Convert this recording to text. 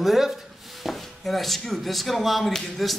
Lift and I scoot. This is going to allow me to get this